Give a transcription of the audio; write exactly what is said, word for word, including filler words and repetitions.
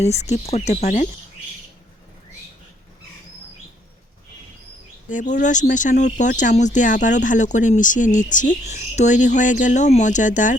Skip করতে পারেন। লেবুর রস মেশানোর পর চামচ দিয়ে আবারও ভালো করে মিশিয়ে নিচ্ছি। তৈরি হয়ে গেল মজাদার।